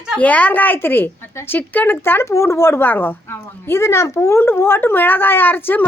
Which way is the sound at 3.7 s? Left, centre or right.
Left.